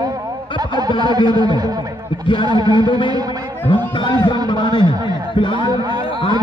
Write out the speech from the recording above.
अब 11 गेंदों में, 11 गेंदों में 39 रन बनाने हैं। फिलहाल।